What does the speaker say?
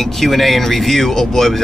Q&A and review. Oh boy, was